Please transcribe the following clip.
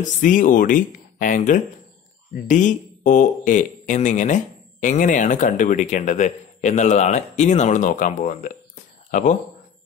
COD, angle DOA എന്നിങ്ങനെ എങ്ങനെയാണ് കണ്ടുപിടിക്കേണ്ടത് എന്നുള്ളതാണ് ഇനി നമ്മൾ നോക്കാൻ പോകുന്നത്. അപ്പോൾ